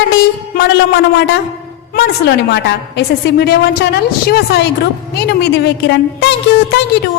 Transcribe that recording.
అండి మనలో మన మాట, మనసులోని మాట. SSC media one channel, Shivasai group. నేను మీ Divya Kiran. Thank you, thank you to.